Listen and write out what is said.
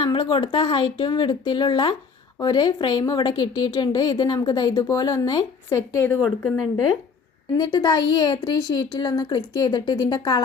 നമ്മൾ കൊടുത്ത ഹൈറ്റും വിടുത്തിലുള്ള ഒരു ഫ്രെയിം ഇവിടെ കിട്ടിയിട്ടുണ്ട്. ഇത് നമുക്ക് ഇതുപോലെ ഒന്ന് സെറ്റ് ചെയ്ത് കൊടുക്കുന്നുണ്ട്. എന്നിട്ട് ഇതാ ഈ A3 ഷീറ്റിലൊന്ന് ക്ലിക്ക് ചെയ്തിട്ട് ഇതിന്റെ കളർ